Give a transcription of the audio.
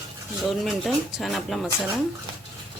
2 मिनटं छान आपला मसाला.